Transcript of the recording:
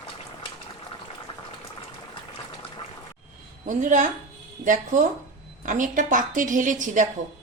বন্ধুরা দেখো, আমি একটা পাত্রে ঢেলেছি, দেখো।